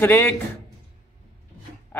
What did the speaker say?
Click.